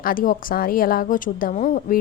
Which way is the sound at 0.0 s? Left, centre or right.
Left.